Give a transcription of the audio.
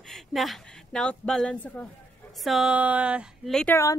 Na outbalance ako. So, later on,